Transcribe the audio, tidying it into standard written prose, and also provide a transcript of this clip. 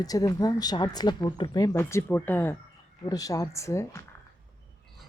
வச்சது தான் ஷார்ட்ஸில் போட்டிருப்பேன். பஜ்ஜி போட்ட ஒரு ஷார்ட்ஸு.